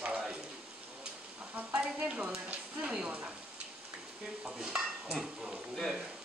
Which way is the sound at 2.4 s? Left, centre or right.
Right.